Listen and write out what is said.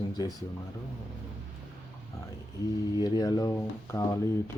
చేసి ఉన్నారు. ఈ ఏరియాలో కావాలి.